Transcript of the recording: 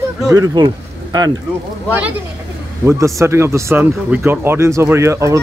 Beautiful. And with the setting of the sun, we got audience over here, over.